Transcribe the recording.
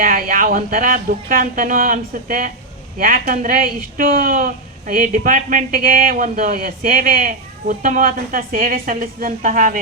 ಯಾವ ಒಂಥರ ದುಃಖ ಅಂತಲೂ ಅನಿಸುತ್ತೆ. ಯಾಕಂದರೆ ಇಷ್ಟು ಈ ಡಿಪಾರ್ಟ್ಮೆಂಟ್ಗೆ ಒಂದು ಸೇವೆ, ಉತ್ತಮವಾದಂಥ ಸೇವೆ ಸಲ್ಲಿಸಿದಂತಹ.